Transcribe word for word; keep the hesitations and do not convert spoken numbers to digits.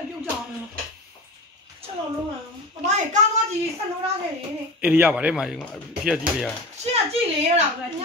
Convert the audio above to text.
ပြုတ်ကြအောင်ချက်တော့လုံးလာအမရဲ့ကားသွားကြည့်ဆက်နိုးထားခဲ့တယ် အေးရပါတယ်မာရင်ဖြစ်ကြည့်လေရ ရှေ့ကကြည့်လေအဲ့ဒါ။